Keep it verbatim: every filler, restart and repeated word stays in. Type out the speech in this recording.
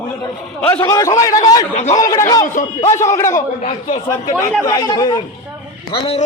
ওই সকলে সবাই ডাকো, এই, সকলকে ডাকো, ওই সকলকে ডাকো। সবকে ডাকতে। থানার।